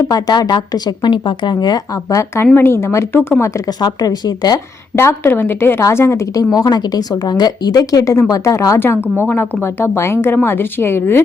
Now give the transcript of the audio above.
பார்த்தா doctor check பண்ணி பார்க்குறாங்க. அப்போ கண்மணி இந்த மாதிரி தூக்க மாத்திரைக்கு சாப்பிட்ற விஷயத்த டாக்டர் வந்துட்டு ராஜாங்கத்துக்கிட்டையும் மோகனா கிட்டையும் சொல்கிறாங்க. இதை கேட்டதும் பார்த்தா ராஜாங்கும் மோகனாக்கும் பார்த்தா பயங்கரமாக அதிர்ச்சி ஆயிடுது.